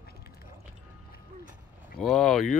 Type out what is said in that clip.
Wow, you.